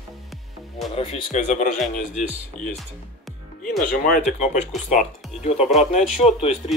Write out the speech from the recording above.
Вот, графическое изображение здесь есть. И нажимаете кнопочку старт. Идет обратный отсчет, то есть 3,